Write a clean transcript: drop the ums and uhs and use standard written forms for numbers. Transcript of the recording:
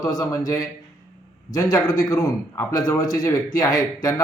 महत्त्वाचं म्हणजे जनजागृती करून आपल्या जवळचे जे व्यक्ती आहेत त्यांना.